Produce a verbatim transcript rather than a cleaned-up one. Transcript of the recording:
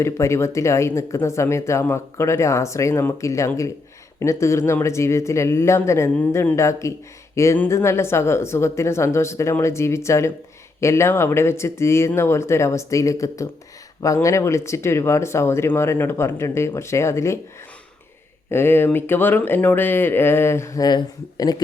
ഒരു പരുവത്തിലായി നിൽക്കുന്ന സമയത്ത് ആ മക്കളുടെ ഒരു ആശ്രയം നമുക്കില്ലെങ്കിൽ പിന്നെ തീർന്ന് നമ്മുടെ ജീവിതത്തിലെല്ലാം തന്നെ. എന്തുണ്ടാക്കി എന്ത് നല്ല സഹ സുഖത്തിലും സന്തോഷത്തിലും നമ്മൾ ജീവിച്ചാലും എല്ലാം അവിടെ വെച്ച് തീരുന്ന പോലത്തെ ഒരവസ്ഥയിലേക്ക് എത്തും. അപ്പം അങ്ങനെ വിളിച്ചിട്ട് ഒരുപാട് സഹോദരിമാർ എന്നോട് പറഞ്ഞിട്ടുണ്ട്. പക്ഷേ അതിൽ മിക്കവാറും എന്നോട് എനിക്ക്.